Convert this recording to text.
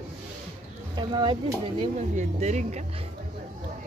Kama, what is the name of your drink?